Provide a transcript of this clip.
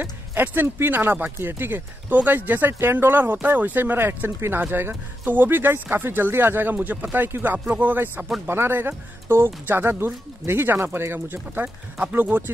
AdSense pin आना बाकी है, ठीक है। तो गाइस जैसे $10 होता है वैसे ही मेरा एडसेंस पिन आ जाएगा, तो वो भी गाइस काफ़ी जल्दी आ जाएगा, मुझे पता है, क्योंकि आप लोगों का गाइस सपोर्ट बना रहेगा तो ज़्यादा दूर नहीं जाना पड़ेगा, मुझे पता है। आप लोग वो चीज़।